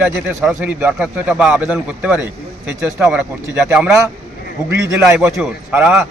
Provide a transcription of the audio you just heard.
যাতে সরাসরি দরখাস্তটা বা আবেদন করতে পারে সেই চেষ্টা আমরা করছি, যাতে আমরা হুগলি জেলা এবছর সারা।